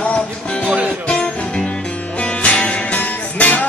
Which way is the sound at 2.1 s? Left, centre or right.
Left.